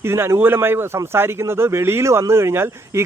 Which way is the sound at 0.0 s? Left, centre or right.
Right.